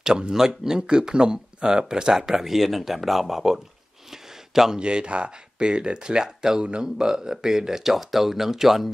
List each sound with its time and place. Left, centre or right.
0.0 s speech: centre
4.1 s a sound: centre
4.7 s speech: right; by 8.9 s centre